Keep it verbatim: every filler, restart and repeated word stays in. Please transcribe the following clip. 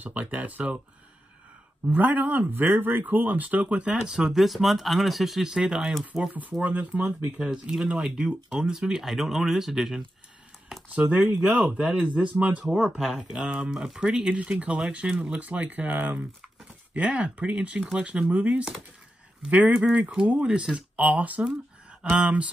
Stuff like that. So right on. Very, very cool. I'm stoked with that. So this month, I'm gonna essentially say that I am four for four on this month because even though I do own this movie, I don't own this edition. So there you go. That is this month's horror pack. Um, a pretty interesting collection. It looks like, um, yeah, pretty interesting collection of movies. Very, very cool. This is awesome. Um, so